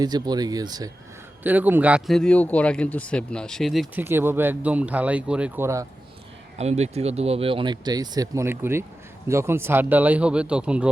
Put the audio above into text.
নিচে পড়ে গিয়েছে। তো এরকম গাঁথনি দিয়েও করা কিন্তু সেফ না। সেই দিক থেকে এভাবে একদম ঢালাই করে করা আমি ব্যক্তিগতভাবে অনেকটাই সেফ মনে করি। যখন ছাদ ঢালাই হবে তখন।